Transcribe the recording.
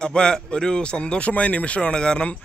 അപ്പോൾ ഒരു സന്തോഷമായ നിമിഷമാണ്. കാരണം